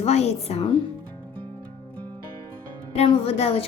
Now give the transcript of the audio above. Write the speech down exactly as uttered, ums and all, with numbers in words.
Два яйця. Беремо виделочку.